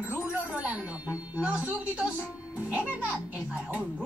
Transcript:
Rulo Rolando. No súbditos. Es verdad, el faraón.